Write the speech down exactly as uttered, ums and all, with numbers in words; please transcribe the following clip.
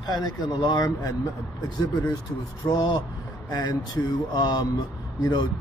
Panic and alarm and exhibitors to withdraw and to, um, you know,